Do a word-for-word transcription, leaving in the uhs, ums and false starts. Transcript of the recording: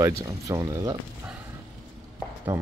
I'm filling it up.